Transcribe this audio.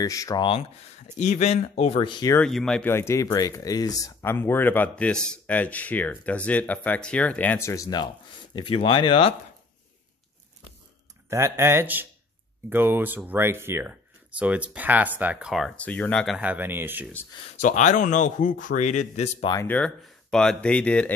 Strong. Even over here, you might be like, Daybreak, I'm worried about this edge here. Does it affect here? The answer is no. If you line it up, that edge goes right here. So it's past that card. So you're not going to have any issues. So I don't know who created this binder, but they did